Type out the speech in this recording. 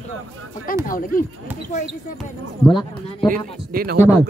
Pagtanaw lagi. 84-87. Bola. Di nahubog.